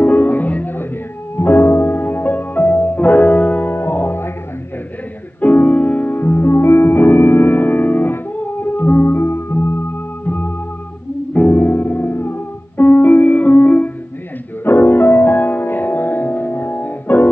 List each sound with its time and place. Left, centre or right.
0.0 s music: left
1.3 s music: left
5.4 s music: left
6.2 s music: left
10.2 s music: left
11.6 s music: left
12.8 s music: left
14.6 s music: left